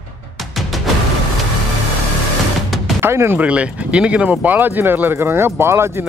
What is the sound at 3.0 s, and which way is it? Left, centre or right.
Speech, right.